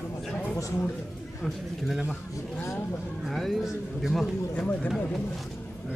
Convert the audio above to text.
ཁྱེད་ལ་མ། ཨའི་བདེ་མོ། བདེ་མོ་བདེ་མོ་བདེ་མོ།